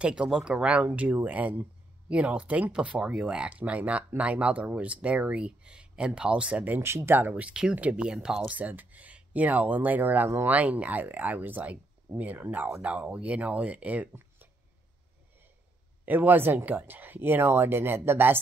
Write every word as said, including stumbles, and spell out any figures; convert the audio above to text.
Take a look around you and, you know, think before you act. My, my mother was very impulsive, and she thought it was cute to be impulsive, you know, and later down the line, I, I was like, you know, no, no, you know, it, it wasn't good, you know, and at the best.